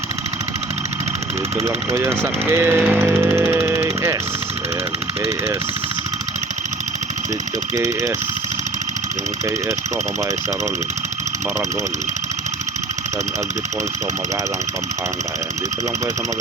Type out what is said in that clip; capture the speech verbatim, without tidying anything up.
Dito lang po yan sa K S. Ayan, K S. Sitio K S. Yung K S po, Kamay Sarol, Maragol, San Ildefonso, Magalang, Pampanga. Ayan, dito lang po yan sa Magalang.